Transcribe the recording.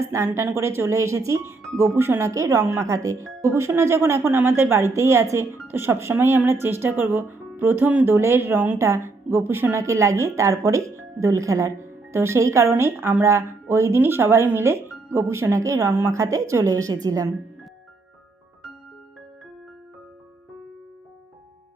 স্নান টান করে চলে এসেছি গোপুসোনাকে রং মাখাতে। গোপুসোনা যখন এখন আমাদের বাড়িতেই আছে, তো সবসময় আমরা চেষ্টা করব প্রথম দোলের রংটা গোপুসোনাকে লাগিয়ে তারপরেই দোল খেলার। তো সেই কারণেই আমরা ওই দিনই সবাই মিলে গোপুসোনাকে রং মাখাতে চলে এসেছিলাম।